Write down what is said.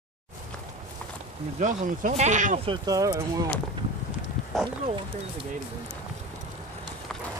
You jump, some people will sit there and will. I'm gonna walk over to the gate again.